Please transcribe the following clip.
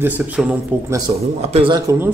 Decepcionou um pouco nessa ROM, apesar que eu não